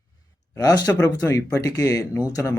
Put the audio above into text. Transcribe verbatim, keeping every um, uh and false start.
రాష్ట్ర ప్రభుత్వం ఇప్పటికే నూతన.